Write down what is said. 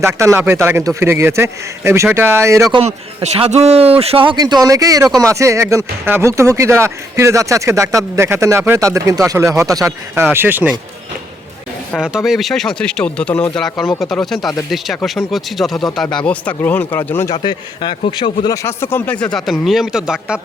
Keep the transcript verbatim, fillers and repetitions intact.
Doctor না পেয়ে তারা কিন্তু ফিরে গিয়েছে। এই বিষয়টা এরকম সাজু সহ কিন্তু অনেকেই এরকম আছে, একজন আহ, ভুক্তভোগী যারা ফিরে যাচ্ছে আজকে ডাক্তার দেখাতে না পারে, তাদের কিন্তু আসলে হতাশার আহ, শেষ নেই। আহ, তবে এ বিষয়ে সংশ্লিষ্ট ঊর্ধ্বতন যারা কর্মকর্তা রয়েছেন তাদের দৃষ্টি আকর্ষণ করছি যথাযথ ব্যবস্থা গ্রহণ করার জন্য, যাতে আহ, খোকসা উপজেলা স্বাস্থ্য কমপ্লেক্সে যাতে নিয়মিত ডাক্তার।